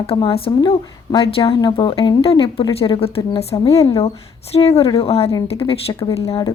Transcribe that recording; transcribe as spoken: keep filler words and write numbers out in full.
మాసంలో మధ్యాహ్నపు ఎండ నిప్పులు చెరుగుతున్న సమయంలో శ్రీగురుడు వారింటికి భిక్షకు వెళ్ళాడు.